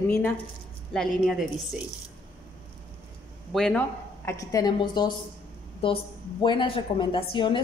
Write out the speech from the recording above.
Termina la línea de diseño. Bueno, aquí tenemos dos buenas recomendaciones.